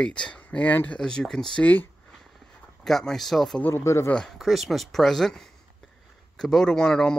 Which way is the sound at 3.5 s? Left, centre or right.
Left.